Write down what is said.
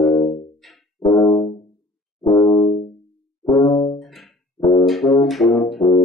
(no speech)